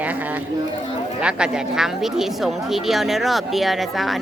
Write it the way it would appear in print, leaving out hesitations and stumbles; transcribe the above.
นะคะ แล้วก็จะทำพิธีสงฆ์ทีเดียวในรอบเดียวนะเจ้า